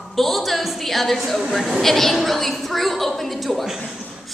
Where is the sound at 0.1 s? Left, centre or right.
Centre.